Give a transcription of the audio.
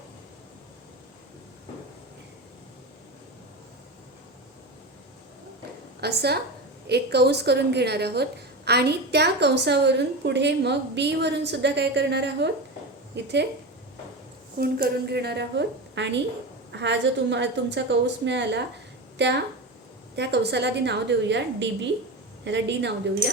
असा एक कंस करून घेणार आहोत आणि त्या कंसावरून पुढे मग बी वरून सुद्धा काय करणार आहोत, इथे खूण करून घेणार आहोत. आणि हा जो तुमचा कंस मिळाला त्या कंसाला आधी नाव देऊया DB, याला डी नाव देऊया.